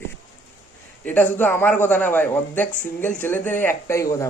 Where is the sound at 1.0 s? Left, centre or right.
Centre.